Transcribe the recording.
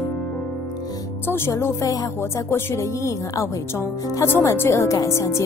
中学路飞还活在过去的阴影和懊悔中，他充满罪恶感，想结。